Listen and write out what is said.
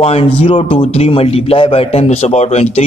0.023 multiply by 10 to the power 23.